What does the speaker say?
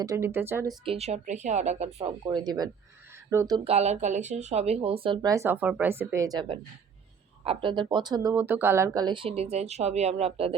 যেটা নিতে চান স্ক্রিনশট রেখে অর্ডার কনফার্ম করে দিবেন। নতুন কালার কালেকশন সবই wholesale price, offer প্রাইসে পেয়ে যাবেন। আপনাদের পছন্দ মতো colour collection, design সবই আমরা আপনাদের।